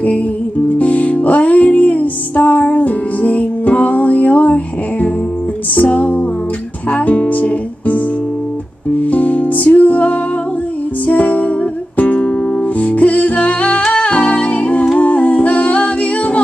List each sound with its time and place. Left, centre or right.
0.7 s music: left
5.8 s music: left
9.0 s music: left
15.0 s humming: left